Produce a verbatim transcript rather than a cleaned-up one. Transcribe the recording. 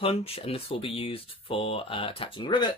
Punch, and this will be used for uh, attaching rivets.